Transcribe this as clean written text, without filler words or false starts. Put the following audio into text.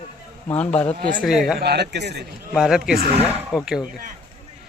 महान भारत केसरी आहे का? भारत केसरी. भारत केसरी का? Okay okay.